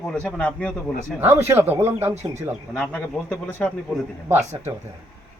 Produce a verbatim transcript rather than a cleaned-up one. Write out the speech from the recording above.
বলেছে, মানে আপনিও তো বলেছেন। আমি ছিলাম তো, বললাম তো আমি ছিলাম ছিলাম তো। মানে আপনাকে বলতে বলেছে, আপনি বলে দিলেন। বাস, একটা কথা।